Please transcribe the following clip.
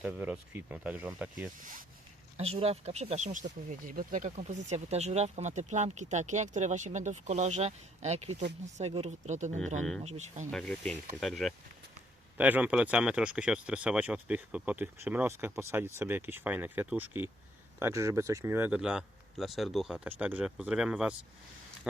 Te wyrozkwitną, także on taki jest. A żurawka, przepraszam, muszę to powiedzieć, bo to taka kompozycja, bo ta żurawka ma te plamki takie, które właśnie będą w kolorze kwitnącego rododendronu. Może być fajnie. Także pięknie, także też Wam polecamy troszkę się odstresować po tych przymrozkach, posadzić sobie jakieś fajne kwiatuszki, także żeby coś miłego dla serducha też. Także pozdrawiamy Was.